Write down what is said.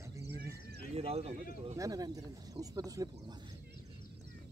अभी ये भी ये डालता हूँ ना थोड़ा। नहीं, उस पर तो स्लिप होगा।